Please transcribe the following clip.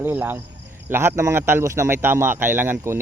Lang. Lahat ng mga talbos na may tama kailangan kunin.